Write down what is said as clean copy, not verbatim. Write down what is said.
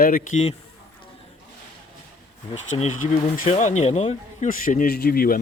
Jeszcze nie zdziwiłbym się, a nie, no już się nie zdziwiłem.